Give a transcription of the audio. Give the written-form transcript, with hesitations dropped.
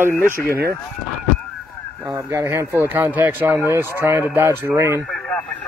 Southern Michigan here. I've got a handful of contacts on this, trying to dodge the rain.